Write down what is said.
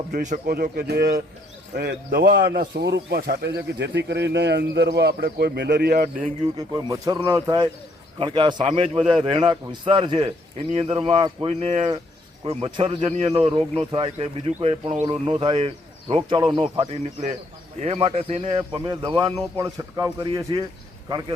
આપ જોઈ શકો છો કે જે દવાના સ્વરૂપમાં છાંટે છે કે જેથી કરીને અંદરમાં આપણે કોઈ મેલેરિયા, ડેન્ગ્યુ કે કોઈ મચ્છર ન થાય, કારણ કે આ સામે જ બધા રહેણાંક વિસ્તાર છે, એની અંદરમાં કોઈને કોઈ મચ્છરજન્યનો રોગ ન થાય કે બીજું કોઈ પણ ઓલું ન થાય, રોગચાળો ન ફાટી નીકળે, એ માટે થઈને અમે દવાનો પણ છંટકાવ કરીએ છીએ, કારણ કે.